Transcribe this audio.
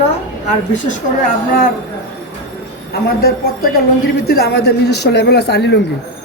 আর বিশেষ করে আপনার আমাদের প্রত্যেকটা লুঙ্গির ভিতরে আমাদের নিজস্ব লেভেল আছে আলী লুঙ্গি।